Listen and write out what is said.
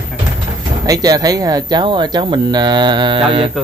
Thấy cháu mình. Cháu dễ.